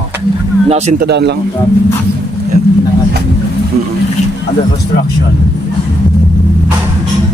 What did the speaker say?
Nasintadaan lang. Yan. Under construction.